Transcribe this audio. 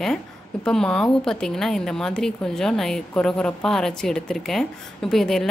இப்போ மாவு பார்த்திங்கன்னா இந்த மாதிரி கொஞ்சம் கொரகொரப்பாக அரைச்சி எடுத்திருக்கேன். இப்போ இதெல்லாம்.